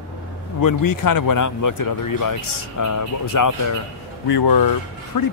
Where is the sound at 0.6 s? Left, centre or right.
Left.